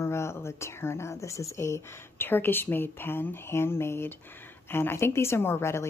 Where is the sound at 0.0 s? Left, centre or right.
Centre.